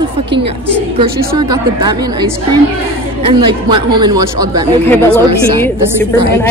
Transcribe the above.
The fucking grocery store, got the Batman ice cream, and like went home and watched all the Batman movies. Okay, but low key, the Superman